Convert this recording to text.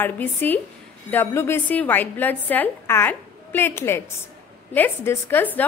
RBC, WBC, white blood cell and platelets. Let's discuss the